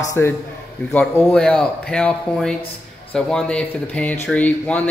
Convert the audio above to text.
We've got all our power points. So one there for the pantry, one